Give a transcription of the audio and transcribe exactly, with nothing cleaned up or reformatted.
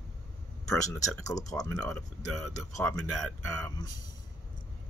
Person in the technical department or the, the department that um,